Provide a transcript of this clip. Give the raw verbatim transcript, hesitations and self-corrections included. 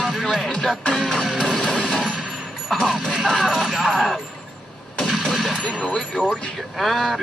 Put that thing. Oh, man, you're a god. Put that thing away.